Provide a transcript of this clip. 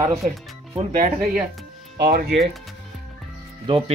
से फुल बैठ गई है। और ये दो।